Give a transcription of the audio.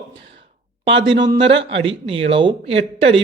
11.5 അടി നീളവും 8 അടി.